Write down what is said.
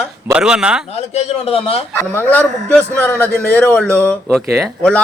బరువు అన్న? 4 కేజీలు ఉంటుందన్న. మంగళవారం బుక్ చేసుకున్నారన్న దీన్ని ఏరే వాళ్ళు. ఓకే. వాళ్ళు.